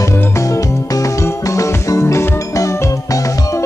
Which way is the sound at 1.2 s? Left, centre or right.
Left.